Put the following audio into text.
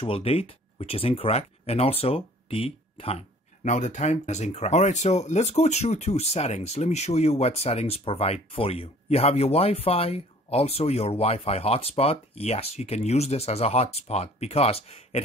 Date, which is incorrect, and also the time. Now the time is incorrect. All right, so let's go through two settings. Let me show you what settings provide for you. You have your Wi-Fi, also your Wi-Fi hotspot. Yes, you can use this as a hotspot because it